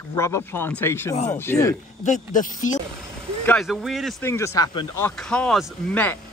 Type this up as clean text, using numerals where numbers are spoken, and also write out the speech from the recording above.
Rubber plantations and shit. Bro, dude, the feel. Guys, the weirdest thing just happened. Our cars met.